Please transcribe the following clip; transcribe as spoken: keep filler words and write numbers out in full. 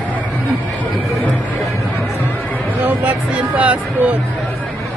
No vaccine passport.